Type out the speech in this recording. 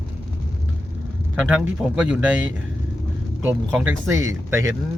ทั้งๆที่ผมก็อยู่ใน กลุ่มของแท็กซี่ แต่เห็น